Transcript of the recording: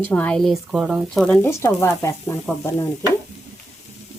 కొంచెం ఆయిల్ వేసుకోవడం. చూడండి, స్టవ్ ఆపేస్తున్నాను కొబ్బరి నూనెకి.